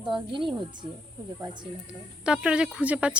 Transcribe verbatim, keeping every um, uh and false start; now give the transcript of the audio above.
দশ দিনই হচ্ছে, খুঁজে পাচ্ছি না তো। তো আপনারা যে খুঁজে পাচ্ছেন।